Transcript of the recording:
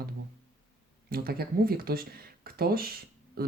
No tak jak mówię, ktoś.